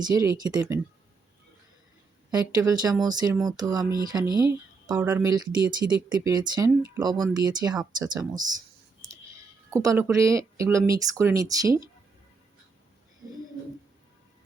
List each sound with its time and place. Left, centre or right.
0.0 s speech: centre
2.3 s speech: centre
9.6 s speech: centre